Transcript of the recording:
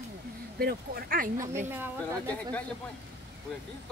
Pero, ay, no. A mí me va a botar Pero es que se calle, pues. Porque aquí.